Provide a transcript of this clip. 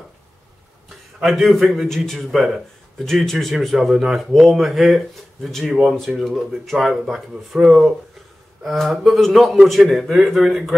I do think the G2 is better. The G2 seems to have a nice warmer hit. The G1 seems a little bit dry at the back of the throat. But there's not much in it. There isn't a great